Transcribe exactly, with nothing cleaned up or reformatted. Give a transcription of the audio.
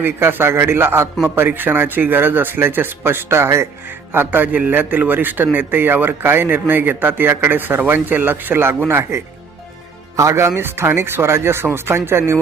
विकास आघाडीला आत्मपरीक्षणाची गरज असल्याचे स्पष्ट आहे. आता जिल्ह्यातील वरिष्ठ नेते यावर काय निर्णय घेतात याकडे सर्वांचे लक्ष लागून आहे. आगामी स्थानिक स्वराज्य संस्थांच्या निवड.